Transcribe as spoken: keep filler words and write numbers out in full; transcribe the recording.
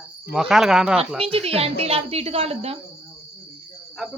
మొఖాలు కాని రావట్లా. నుంచి తీయండి, లేకపోతే ఇటు కాలుద్దాం.